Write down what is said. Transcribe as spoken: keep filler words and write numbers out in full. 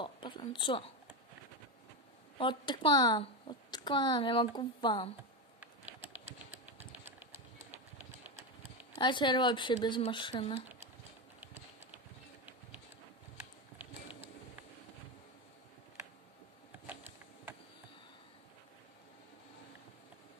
Потанцую. Вот так вам, вот так вам, я могу вам. А теперь вообще без машины.